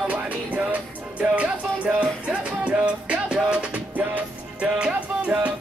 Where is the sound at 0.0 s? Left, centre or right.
Right.